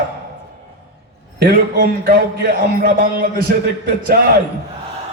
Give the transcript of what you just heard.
এরকম কাউকে আমরা বাংলাদেশে দেখতে চাই?